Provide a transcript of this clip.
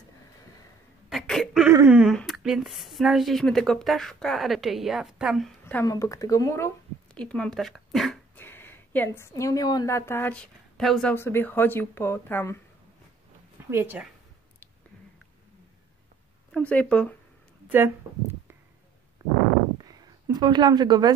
Tak, więc znaleźliśmy tego ptaszka, a raczej ja tam obok tego muru i tu mam ptaszka. Więc nie umiał on latać, pełzał sobie, chodził po tam, wiecie, tam sobie po. Więc pomyślałam, że go wezmę.